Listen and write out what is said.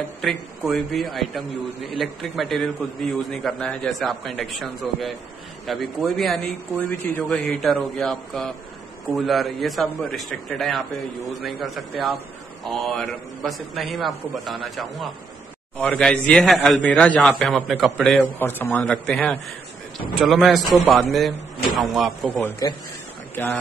Electric कोई भी item use नहीं, इलेक्ट्रिक मटेरियल कुछ भी यूज़ नहीं करना है, जैसे आपका इंडक्शन हो गए या भी कोई भी यानी कोई भी चीज़ हो गई, हीटर हो गया आपका, कूलर, ये सब रिस्ट्रिक्टेड है, यहाँ पे यूज़ नहीं कर सकते आप। और बस इतना ही मैं आपको बताना चाहूँगा। और गाइज ये है अलमीरा जहाँ पे हम अपने कपड़े और सामान रखते हैं। चलो मैं इसको बाद में दिखाऊंगा आपको खोल के क्या।